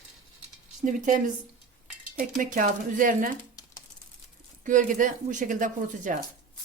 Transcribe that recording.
Şimdi bir temiz ekmek kağıdının üzerine gölgede bu şekilde kurutacağız.